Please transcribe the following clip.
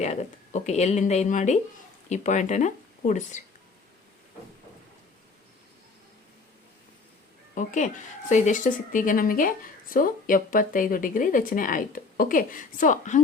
ಆಗುತ್ತೆ. ಓಕೆ, ಎಲ್ಲಿಂದ ಏನು ಮಾಡಿ ಈ ಪಾಯಿಂಟನ್ನು ಕೂಡಿಸ್ರಿ. ಓಕೆ, ಸೊ ಇದೆಷ್ಟು ಸಿಕ್ತು ಈಗ ನಮಗೆ? ಸೊ 75 ಡಿಗ್ರಿ ರಚನೆ ಆಯಿತು. Okay, so.